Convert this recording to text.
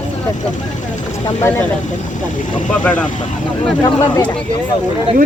ಕಂಬನೇ ಬೇಡ. ಕಂಬ ಬೇಡ ಅಂತ. ಕಂಬ ಬೇಡ.